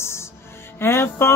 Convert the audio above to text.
And